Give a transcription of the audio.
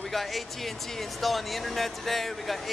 We got AT&T installing the internet today. We got